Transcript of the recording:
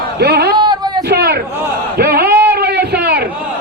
Johar YSR, Johar YSR.